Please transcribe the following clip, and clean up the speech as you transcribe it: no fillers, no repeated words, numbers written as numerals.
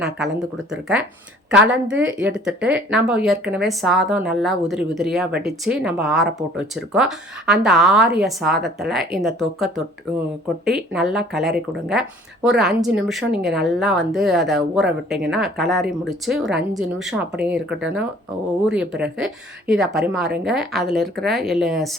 நான் கலந்து கொடுத்துருக்கேன். கலந்து எடுத்துட்டு நம்ம ஏற்கனவே சாதம் நல்லா உதிரி உதிரியாக வடித்து நம்ம ஆற போட்டு வச்சுருக்கோம். அந்த ஆறிய சாதத்தில் இந்த தொக்கை கொட்டி நல்லா கிளறி கொடுங்க. ஒரு 5 நிமிஷம் நீங்கள் நல்லா வந்து அதை ஊற விட்டிங்கன்னா கிளறி முடித்து ஒரு 5 நிமிஷம் அப்படியே இருக்கட்டும்னு ஊறிய பிறகு இதை பரிமாறுங்க. அதில் இருக்கிற.